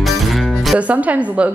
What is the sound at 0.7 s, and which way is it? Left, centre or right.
Speech, centre.